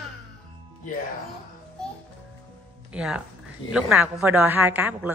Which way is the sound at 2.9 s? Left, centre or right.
Centre.